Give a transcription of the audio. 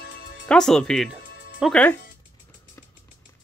Gosalipede. Okay.